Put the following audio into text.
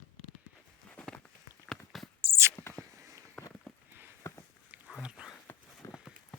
Гарно.